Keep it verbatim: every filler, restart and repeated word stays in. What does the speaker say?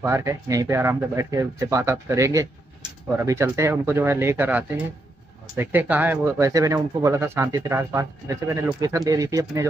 Park है, यहीं पे आराम से बैठ के उनसे बात बात करेंगे। और अभी चलते हैं, उनको जो है लेकर आते हैं और देखते हैं कहाँ है वो। वैसे मैंने उनको बोला था शांति तिराहा के पास, वैसे मैंने लोकेशन दे दी थी अपने जो।